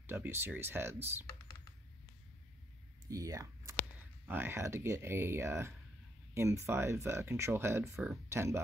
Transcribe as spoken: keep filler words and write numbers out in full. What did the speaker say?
W series heads. Yeah. I had to get a uh, M five uh, control head for ten bucks.